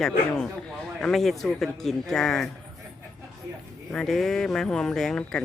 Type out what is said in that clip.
จ้าพี่น้อง เอามาเฮ็ดสู่กันกินจ้า มาเด้อ มาฮ่วมแลงนำกัน